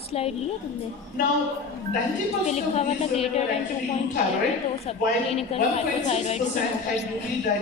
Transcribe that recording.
Slide लिया तुमने? Now, 90% पे लिखा हुआ था greater than 2.5 है तो सब क्लिनिकल हाइपोथायरॉयडिज्म होगा।